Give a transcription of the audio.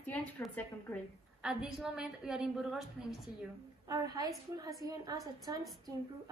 Students from second grade. At this moment, we are in Burgos thanks to you. Our high school has given us a chance to improve.